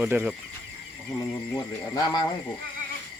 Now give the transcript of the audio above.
เดือดครับ ให้มันงวดๆเลยเอาหน้ามาให้ผม